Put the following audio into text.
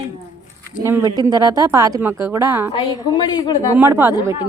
నేను పెట్టిన తర్వాత పాతి మొక్క కూడా గుమ్మడి పాదులు పెట్టింది.